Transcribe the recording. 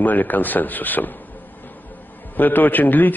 Консенсусом. Но это очень длительно.